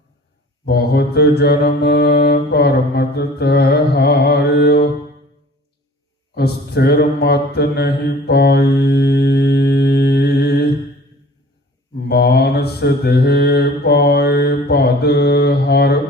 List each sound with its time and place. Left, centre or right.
0.6 s mantra: left
6.3 s mantra: left
11.9 s mantra: left